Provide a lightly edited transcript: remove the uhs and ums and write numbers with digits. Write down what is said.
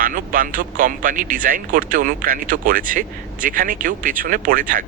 মানব বান্ধব company design করতে অনুপ্রাণিত করেছে, যেখানে কেউ পেছনে পড়ে থাকবে।